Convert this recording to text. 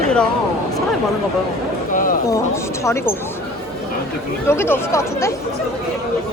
이라 사람이 많은가 봐요. 와, 씨, 자리가 없어. 여기도 없을 것 같은데?